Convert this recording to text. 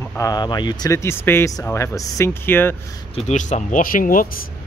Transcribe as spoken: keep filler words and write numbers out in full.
Uh, my utility space. I'll have a sink here to do some washing works.